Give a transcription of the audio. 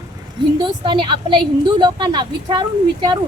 हिंदुस्थानी आपल्या हिंदू लोकांना विचारून विचारून.